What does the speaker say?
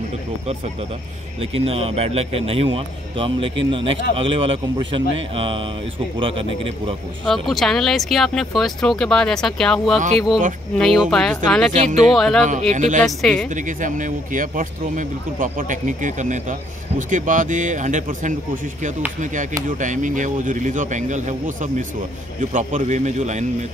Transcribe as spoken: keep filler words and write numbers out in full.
Metre throw कर सकता था, लेकिन बैड लक है, नहीं हुआ। तो हम लेकिन नेक्स्ट अगले वाला कंपटीशन में इसको पूरा करने के लिए पूरा कोशिश। कुछ एनालाइज किया आपने फर्स्ट थ्रो के बाद, ऐसा क्या हुआ हाँ, कि वो नहीं हो पाया? हालांकि दो अलग एटी प्लस थे। जिस तरीके से हमने वो किया, फर्स्ट थ्रो में बिल्कुल प्रॉपर टेक्निक करने था, उसके बाद ये हंड्रेड परसेंट कोशिश किया तो उसमें क्या कि जो टाइमिंग है, वो जो release of angle है, वो सब मिस हुआ, जो प्रॉपर वे में जो लाइन में।